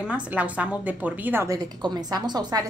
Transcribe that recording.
La usamos de por vida o desde que comenzamos a usar.